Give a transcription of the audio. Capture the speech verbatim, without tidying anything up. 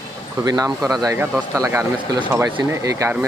খুবই নাম করা জায়গা, দশতলা গার্মেন্টস গুলো সবাই চিনে। এই গার্মেন্টস।